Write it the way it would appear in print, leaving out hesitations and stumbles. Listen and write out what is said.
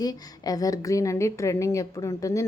Ever green అండి, trending ఎప్పుడు ఉంటుంది.